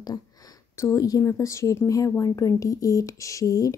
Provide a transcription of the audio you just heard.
तो ये मेरे पास शेड में है 128 शेड।